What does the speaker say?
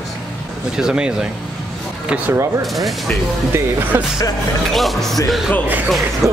Which is amazing. Okay, so Robert, right? Dave. Dave. Close. Close, close.